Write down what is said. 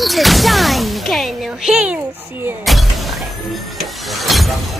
To shine. Can you hear? Okay.